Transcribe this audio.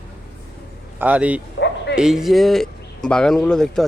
আর এই যে বাগানগুলো দেখতে।